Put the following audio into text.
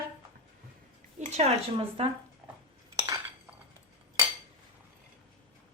İç harcımızdan.